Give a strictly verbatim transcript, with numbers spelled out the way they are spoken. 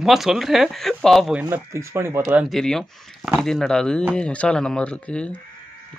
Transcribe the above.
சும்மா சொல்கிறேன், பார்ப்போம் என்ன ஃபிக்ஸ் பண்ணி பார்த்தா தான் தெரியும். இது என்னடா அது விஷால் என்ன மாதிரி இருக்குது.